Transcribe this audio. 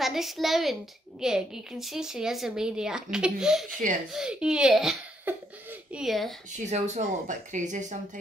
Finished now, and yeah, you can see she is a maniac. She is. Yeah. Yeah. She's also a little bit crazy sometimes.